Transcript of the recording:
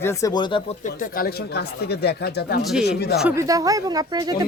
ডিটেলসে বলে দেয়, প্রত্যেকটা কালেকশন কাছ থেকে দেখা যাতে আপনাদের সুবিধা হয়। সুবিধা হয় এবং আপনারা যাতে।